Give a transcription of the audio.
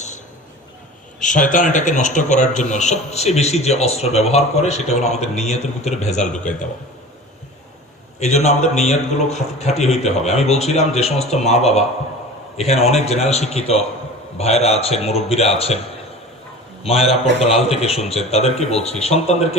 শয়তান এটাকে নষ্ট করার জন্য সবচেয়ে বেশি যে অস্ত্র ব্যবহার করে সেটা হলো আমাদের নিয়তের ভিতরে ভেজাল ঢুকাই দেওয়া। এই জন্য আমাদের নিয়তগুলো খাঁটি হইতে হবে। আমি বলছিলাম যে সমস্ত মা বাবা, এখানে অনেক জেনারেল শিক্ষিত ভাইয়েরা আছেন, মুরব্বীরা আছেন, মায়েরা পর্দার আড়াল থেকে শুনছেন, তাদেরকে বলছি সন্তানদেরকে।